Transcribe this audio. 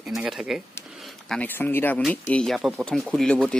এনেকৈ থাকে। কানেকশ্যনকেইটা আপুনি এই ইয়াৰ পৰা প্ৰথম খুলি ল'ব।